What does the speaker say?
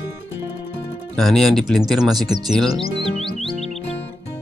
Nah, ini yang dipelintir masih kecil.